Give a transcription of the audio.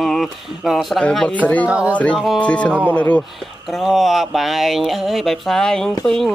នងស្ដាយ បទសេរីសេរីសេរីសិនមុនរស់ ក្របែងអើយបែបផ្សែងពេញ។